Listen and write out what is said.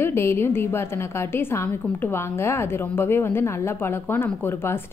டெய்லியும் தீபார்த்தனை காட்டி சாமி கும்பிட்டு வாங்க. அது ரொம்பவே வந்து நல்ல பழக்கம், நமக்கு ஒரு பாசிட்டிவ்.